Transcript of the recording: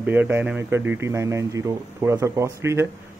Bear dynamic का DT990 थोड़ा सा कॉस्टली है।